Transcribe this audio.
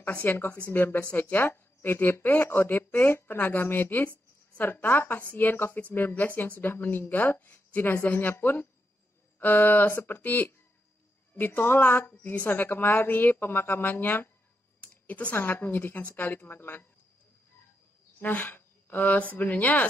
Pasien COVID-19 saja, PDP, ODP, tenaga medis, serta pasien COVID-19 yang sudah meninggal, jenazahnya pun seperti ditolak di sana kemari, pemakamannya itu sangat menyedihkan sekali, teman-teman. Nah, sebenarnya